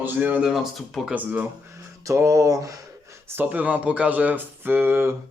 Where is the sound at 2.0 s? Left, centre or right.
Right.